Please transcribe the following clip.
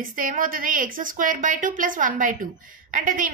ఇస్తే ఏమవుతుంది? X square by two plus one by two. అంటే దీన్ని